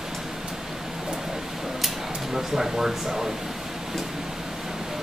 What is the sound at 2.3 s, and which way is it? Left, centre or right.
Speech, centre.